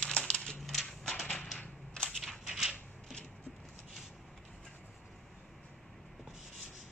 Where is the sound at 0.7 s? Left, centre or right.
Centre.